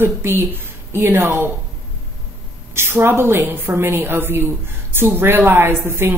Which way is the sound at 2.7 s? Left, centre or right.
Right.